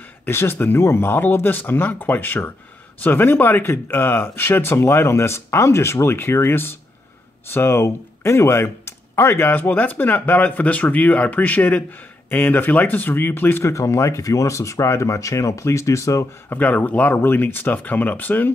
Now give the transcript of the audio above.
It's just the newer model of this. I'm not quite sure. So if anybody could shed some light on this, I'm just really curious. So anyway, all right, guys. Well, that's been about it for this review. I appreciate it. And if you like this review, please click on like. If you want to subscribe to my channel, please do so. I've got a lot of really neat stuff coming up soon.